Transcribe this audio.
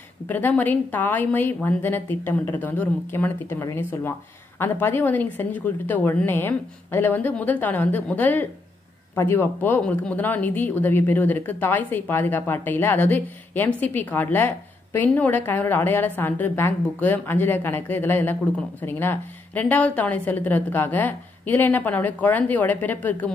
பிரதமரின் தாய்மை வந்தன திட்டம்ன்றது வந்து ஒரு முக்கியமான திட்டம் அப்படின்னு சொல்லுவான். அந்த பதிவு வந்து நீங்கள் செஞ்சு கொடுத்த உடனே அதில் வந்து முதல் தவணை வந்து முதல் பதிவு அப்போ உங்களுக்கு முதலாம் நிதி உதவியை பெறுவதற்கு தாய் சேய் பாதுகாப்பு அட்டையில், அதாவது MCP கார்டில் பெண்ணோட கணவரோட அடையாள சான்று, பேங்க் புக்கு, அஞ்சலக கணக்கு இதெல்லாம் கொடுக்கணும், சரிங்களா? ரெண்டாவது தவணை செலுத்துறதுக்காக இதில் என்ன பண்ண முடியும், குழந்தையோட பிறப்பிற்கு.